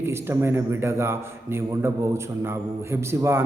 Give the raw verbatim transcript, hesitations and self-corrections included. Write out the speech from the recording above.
ఇష్టమైన బిడ్డగా నీవు ఉండబోచున్నావు. హెప్సిబా.